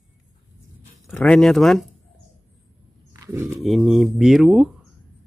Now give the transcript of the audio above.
Keren ya teman. Ini biru.